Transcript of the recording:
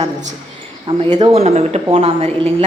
இருந்துச்சு. நம்ம ஏதோ ஒன்று நம்ம விட்டு போன மாதிரி இல்லைங்களா?